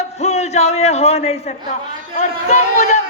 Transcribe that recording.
भूल जाओ, ये हो नहीं सकता। और तुम मुझे।